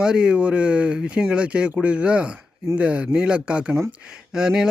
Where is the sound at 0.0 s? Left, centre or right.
Centre.